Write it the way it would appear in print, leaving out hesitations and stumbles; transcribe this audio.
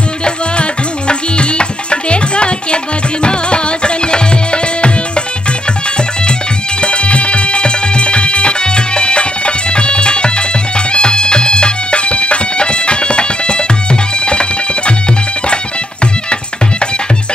तुड़वा दूंगी देसा के बदमाश ने।